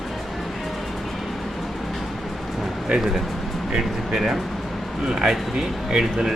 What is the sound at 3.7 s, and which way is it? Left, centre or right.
Speech, centre.